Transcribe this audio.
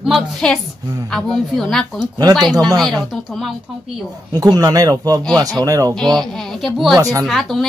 Mouth fresh. Abo ongphi ou na koi, mkhu bai mnanai rao tongthaoma ong thanngphi ou. Mkhu mnanai rao pho, bua saonai rao pho. Khe bua je sa tongnai.